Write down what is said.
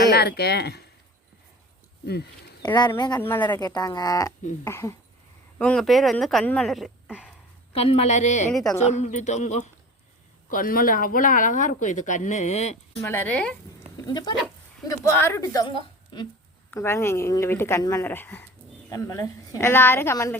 நல்லா இருக்கேன். எல்லாருமே கண்மலரை கேட்டாங்க. உங்க பேர் வந்து கண்மலர். கண்மலரு. எழுதி தங்கம். சொல்லுடி தொங்கம். கண்மலர் அவ்வளோ அழகா இருக்கும் இது கண்ணு. மலரு இங்க பாரு, இங்க பாருடி தங்கம். பாருங்க, எங்க வீட்டு கண்மலரை. கண்மலர். எல்லாரும் கமெண்ட்ல.